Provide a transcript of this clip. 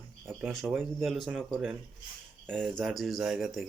আপনারা সবাই যদি আলোচনা করেন যার যে জায়গা থেকে।